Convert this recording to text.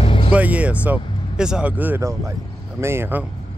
But yeah, so it's all good though. Like, I mean,